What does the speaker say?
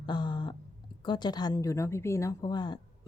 ก็จะทันอยู่เนาะพี่ๆเนาะเพราะว่า